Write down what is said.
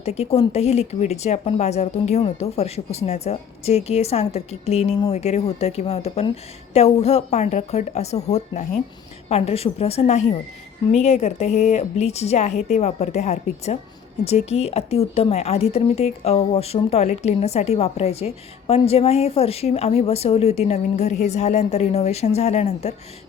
की कोणतंही लिक्विड जे आपण बाजारातून घेऊन येतो फरशी पुसण्याचं, जे की सांगतात की क्लिनिंग वगैरे होतं किंवा होतं, पण तेवढं पांढरं खट असं होत नाही, पांढरं शुभ्र असं नाही होत. मी काय करते, हे ब्लीच जे आहे ते वापरते हार्पिकचं, जे की अतिउत्तम आहे. आधी तर मी ते वॉशरूम टॉयलेट क्लिनरसाठी वापरायचे, पण जेव्हा हे फरशी आम्ही बसवली होती नवीन घर हे झाल्यानंतर, रिनोव्हेशन झाल्यानंतर.